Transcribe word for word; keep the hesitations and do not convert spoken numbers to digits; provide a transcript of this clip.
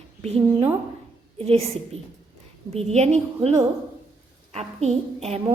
ভিন্ন রেসিপি। বিরিয়ানি হলো আপনি এমন।